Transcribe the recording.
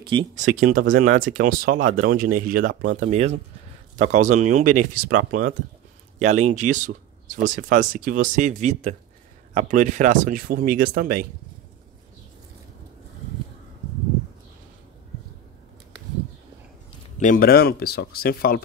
Aqui, isso aqui não tá fazendo nada, isso aqui é um só ladrão de energia da planta mesmo. Não tá causando nenhum benefício para a planta. E além disso, se você faz isso aqui, você evita a proliferação de formigas também. Lembrando, pessoal, que eu sempre falo